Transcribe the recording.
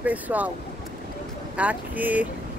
Pessoal, aqui.